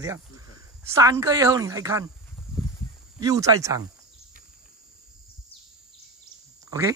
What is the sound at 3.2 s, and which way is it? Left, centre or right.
Speech, centre.